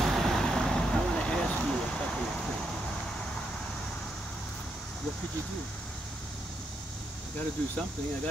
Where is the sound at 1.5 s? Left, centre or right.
Centre.